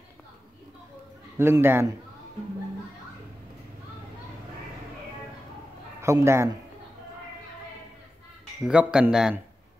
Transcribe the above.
Lưng đàn, hông đàn, góc cần đàn.